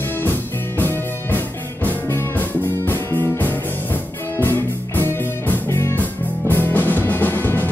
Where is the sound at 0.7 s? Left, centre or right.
Left.